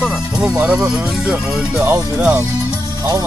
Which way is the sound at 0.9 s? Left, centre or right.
Centre.